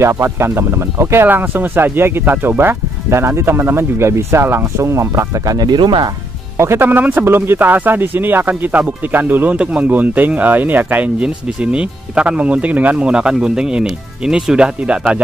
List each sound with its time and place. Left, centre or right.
0.0 s speech: right
6.6 s speech: right; by 15.1 s centre